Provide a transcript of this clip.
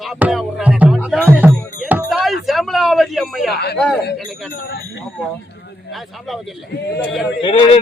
என் தாய் சாமலாவதி அம்மையா என்ன கேட்டான். நான் சாமலாவதி இல்லை.